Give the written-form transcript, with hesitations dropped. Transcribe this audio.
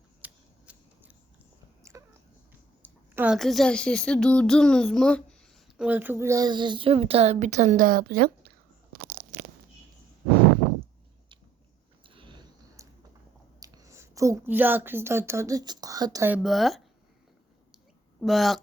Arkadaşlar sesi duydunuz mu? Böyle çok güzel sesi, bir tane daha yapacağım. Çok güzel arkadaşlar tadı çikolatayı böyle. Böyle.